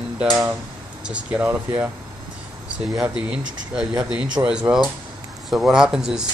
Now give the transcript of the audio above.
just get out of here. So you have the intro as well. So what happens is